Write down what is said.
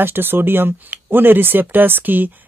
Sodium उन receptors की।